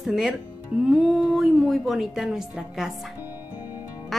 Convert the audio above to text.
Tener muy, muy bonita nuestra casa.